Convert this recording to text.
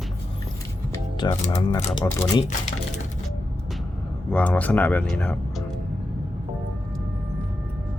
จากนั้นนะครับเอาตัวนี้ วางลักษณะแบบนี้นะครับ